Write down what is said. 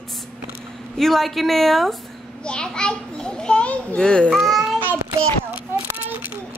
You like your nails? Yes, I do. Good. I do.